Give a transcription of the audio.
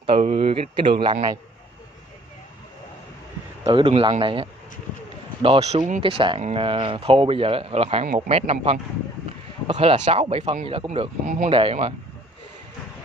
Từ cái đường lằn này, từ cái đường lằn này á, đo xuống cái sàn thô bây giờ là khoảng 1 mét 5 phân, có thể là 6-7 phân gì đó cũng được, không vấn đề mà.